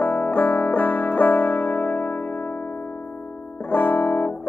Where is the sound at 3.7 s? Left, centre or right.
Left.